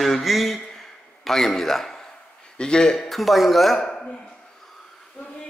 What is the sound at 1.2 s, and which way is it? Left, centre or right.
Speech, centre.